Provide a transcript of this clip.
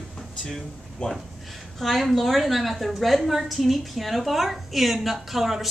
2, 1. Hi, I'm Lauren, and I'm at the Red Martini Piano Bar in Colorado.